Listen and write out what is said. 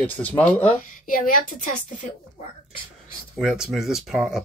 To this motor. Yeah, we had to test if it works first. We had to move this part up.